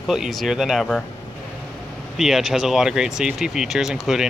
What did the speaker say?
Easier than ever. The Edge has a lot of great safety features, including